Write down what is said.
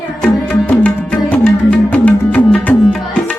(no speech)